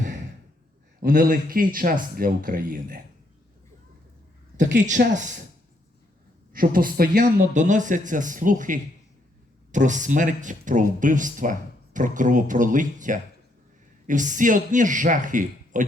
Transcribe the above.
В нелегкий час для України. Такий час, що постійно доносяться слухи про смерть, про вбивства, про кровопролиття. І всі одні жахи.